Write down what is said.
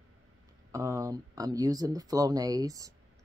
I'm using the Flonase.